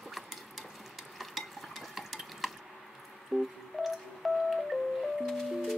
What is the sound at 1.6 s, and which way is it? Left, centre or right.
Dishes, centre.